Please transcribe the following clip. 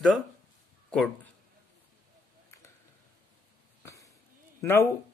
The code. Now